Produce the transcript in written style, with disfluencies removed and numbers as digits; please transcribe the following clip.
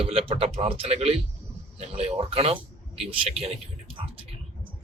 വിലപ്പെട്ട പ്രാർത്ഥനകളിൽ ഞങ്ങളെ ഓർക്കണം. ടീം ഷെക്കെയ്നയ്ക്ക് വേണ്ടി പ്രാർത്ഥിക്കണം.